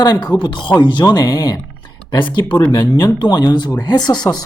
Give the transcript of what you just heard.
사람이 그것보다 더 이전에 basketball을 몇 년 동안 연습을 했었었어.